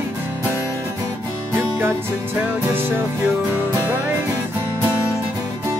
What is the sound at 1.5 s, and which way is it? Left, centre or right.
Music, right.